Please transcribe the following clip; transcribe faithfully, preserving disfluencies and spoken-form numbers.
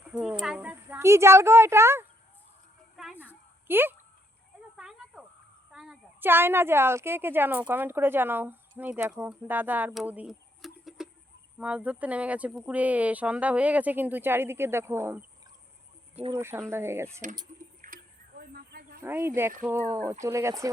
কি জাল গো এটা? কি চায়না জাল? কে কে জানো কমেন্ট করে জানাও। এই দেখো দাদা আর বৌদি মাছ ধরতে নেমে গেছে পুকুরে। সন্ধ্যা হয়ে গেছে কিন্তু, চারিদিকে দেখো পুরো সন্ধ্যা হয়ে গেছে। এই দেখো চলে গেছে।